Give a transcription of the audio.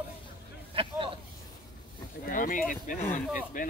I mean, it's been on. It's been.